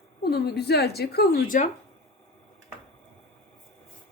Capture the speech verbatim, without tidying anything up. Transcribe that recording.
Unumu güzelce kavuracağım.